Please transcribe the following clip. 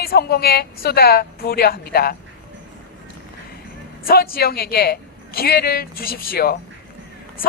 성공에 쏟아 부으려 합니다. 서지영에게 기회를 주십시오.